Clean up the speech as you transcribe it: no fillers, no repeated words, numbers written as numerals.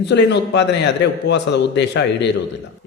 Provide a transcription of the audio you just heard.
Insulin ಉತ್ಪಾದನೆಯಾದರೆ ಉಪವಾಸದ ಉದ್ದೇಶ ಈಡೇರುವುದಿಲ್ಲ.